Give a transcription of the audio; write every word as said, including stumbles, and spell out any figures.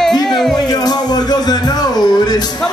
Even when your hard work goes unnoticed.